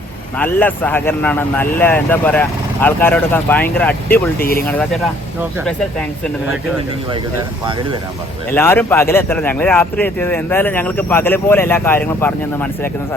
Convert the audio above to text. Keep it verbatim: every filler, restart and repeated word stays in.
നല്ല സഹകരണമാണ്. നല്ല എന്താ പറയാ, ആൾക്കാരോടൊക്കെ ഭയങ്കര അടിപൊളി ഡീലിംഗ് ആണ്. ചേട്ടാ, സ്പെഷ്യൽ thanks ഉണ്ട് നിങ്ങൾക്ക്. വൈകുന്നേരം പകല് വരാൻ പറഞ്ഞു. എല്ലാവരും പകലെത്തണം. ഞങ്ങൾ രാത്രി എത്തിയത്. എന്തായാലും ഞങ്ങൾക്ക് പകല് പോലെ എല്ലാ കാര്യങ്ങളും പറഞ്ഞെന്ന് മനസ്സിലാക്കുന്ന.